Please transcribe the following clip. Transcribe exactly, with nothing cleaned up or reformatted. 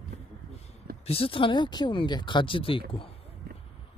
비슷하네요, 키우는 게. 가지도 있고.